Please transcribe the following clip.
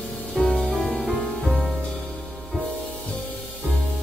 (no speech)